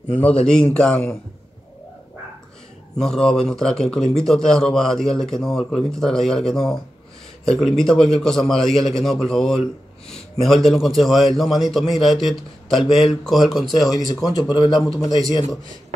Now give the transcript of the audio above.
No delincan, no roben, no traquen. El que lo invita a usted a robar, dígale que no. El que lo invita a tragar, dígale que no. El que lo invita a cualquier cosa mala, dígale que no, por favor. Mejor denle un consejo a él. No, manito, mira, esto y esto. Tal vez él coge el consejo y dice, concho, pero es verdad, tú me estás diciendo.